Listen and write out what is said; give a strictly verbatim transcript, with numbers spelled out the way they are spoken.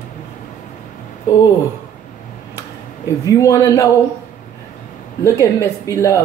Oh, if you want to know, look at Miss Beloved.